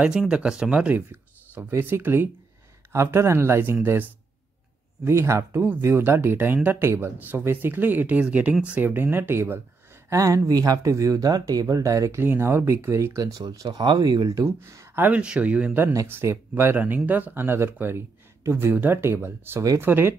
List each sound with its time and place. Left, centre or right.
0.0 s speech: centre
1.7 s speech: right
5.6 s speech: right
10.0 s speech: right
12.2 s speech: right
13.4 s speech: right
14.6 s speech: right
16.1 s speech: right